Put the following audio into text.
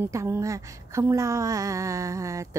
Trồng không lo.